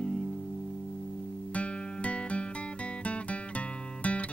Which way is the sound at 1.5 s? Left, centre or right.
Left.